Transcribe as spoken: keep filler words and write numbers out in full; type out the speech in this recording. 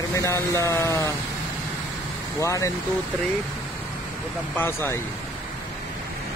Terminal uh, one and two, three, papuntang Pasay.